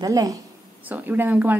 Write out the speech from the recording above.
അല്ലേ? സോ ഇവിടെ നമുക്ക്.